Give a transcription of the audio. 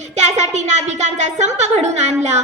त्यासाठी नाभिकांचा संप घडून आणला.